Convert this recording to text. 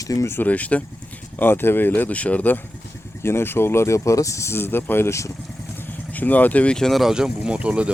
Bir süreçte ATV ile dışarıda yine şovlar yaparız. Sizi de paylaşırım. Şimdi ATV'yi kenara alacağım. Bu motorla devam.